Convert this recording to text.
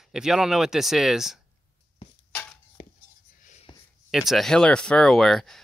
If y'all don't know what this is, it's a Hiller Furrower.